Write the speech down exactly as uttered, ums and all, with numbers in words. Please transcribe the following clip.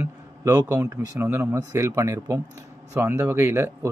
Low count machine வந்து நம்ம sale பண்ணியிருப்போம். ஸோ அந்த வகையில்.